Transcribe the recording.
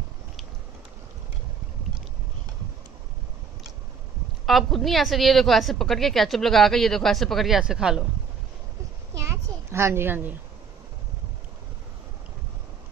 आप खुद नहीं ऐसे, ये देखो ऐसे पकड़ के केचप लगा के, ये देखो ऐसे पकड़ के ऐसे खा लो। यहाँ से? हाँ जी, हाँ जी।